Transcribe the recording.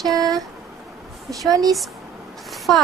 Which one is 5?